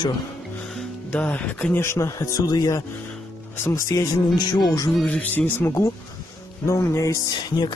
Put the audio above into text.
Да, конечно, отсюда я самостоятельно ничего уже выгребсти не смогу, но у меня есть некая.